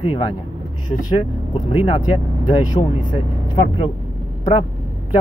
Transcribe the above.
Vanja. Kështu që kur të mrina atje do e shohim se çfarë.